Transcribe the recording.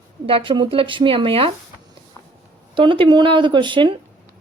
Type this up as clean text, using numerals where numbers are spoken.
Doctor Muthulakshmi Ammaiyar. 93வது question.